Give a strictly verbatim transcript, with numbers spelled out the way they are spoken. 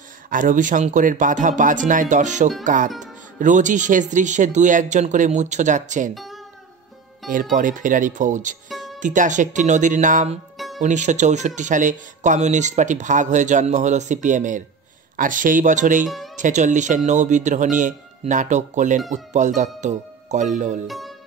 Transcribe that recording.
আর রবিশঙ্করের বাধা বাজনায় দর্শক কাত। রোজই শেষ দৃশ্যে দুই একজন করে মূর্ছ যাচ্ছেন। এরপরে ফেরারি ফৌজ, তিতাস একটি নদীর নাম। উনিশশো চৌষট্টি সালে কমিউনিস্ট পার্টি ভাগ হয়ে জন্ম হলো সিপিএমের। আর সেই বছরেই ছেচল্লিশের নৌ বিদ্রোহ নিয়ে নাটক করলেন উৎপল দত্ত, কল্লোল।